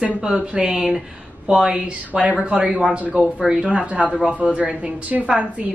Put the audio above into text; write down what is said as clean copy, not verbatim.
Simple, plain, white, whatever color you wanted to go for. You don't have to have the ruffles or anything too fancy. You